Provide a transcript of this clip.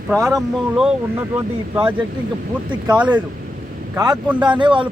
ప్రారంభంలో ఉన్నటువంటి ఈ ప్రాజెక్టు ఇంకా పూర్తి కాలేదు. కాకుండానే వాళ్ళు